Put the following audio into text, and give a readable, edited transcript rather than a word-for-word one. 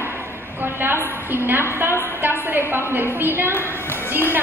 Con las gimnastas Cáceres Paz Delfina, Gilda.